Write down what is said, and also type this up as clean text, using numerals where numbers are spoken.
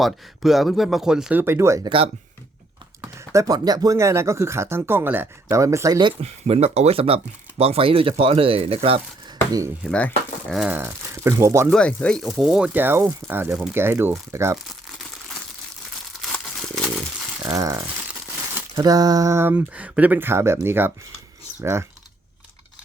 เผื่อเพื่อนๆบางคนซื้อไปด้วยนะครับ tripod เนี่ยพูดง่ายๆนะก็คือขาตั้งกล้องกันแหละ แต่มันเป็นไซส์เล็กเหมือนแบบเอาไว้สำหรับวางไฟโดยเฉพาะเลยนะครับ นี่เห็นไหม เป็นหัวบอลด้วย เฮ้ย โอ้โห แจ๋ว เดี๋ยวผมแกะให้ดูนะครับ ทาดามมันจะเป็นขาแบบนี้ครับ นะ